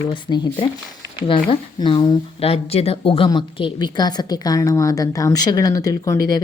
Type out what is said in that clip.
ಸ್ನೇಹಿತರೆ, ಇವಾಗ ನಾವು ರಾಜ್ಯದ ಉಗಮಕ್ಕೆ, ವಿಕಾಸಕ್ಕೆ ಕಾರಣವಾದಂಥ ಅಂಶಗಳನ್ನು ತಿಳ್ಕೊಂಡಿದ್ದೇವೆ.